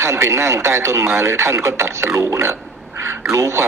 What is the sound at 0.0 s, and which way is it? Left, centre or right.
Speech, right.